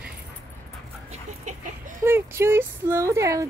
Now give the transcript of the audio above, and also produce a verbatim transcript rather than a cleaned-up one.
Like, Chewy, slow down.